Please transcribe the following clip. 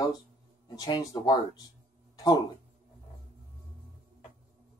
And change the words. Totally.